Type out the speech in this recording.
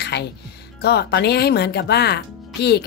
ใคร ก็ตอนนี้ให้เหมือนกับว่าพี่